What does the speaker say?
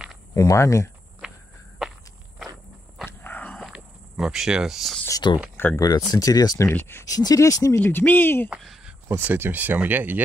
Умами. Вообще, что, как говорят, с интересными людьми. Вот с этим всем. Я